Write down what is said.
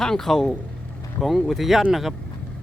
ทางเข้า ของอุทยานนะครับ